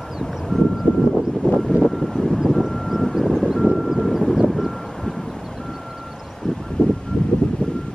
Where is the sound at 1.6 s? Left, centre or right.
Centre.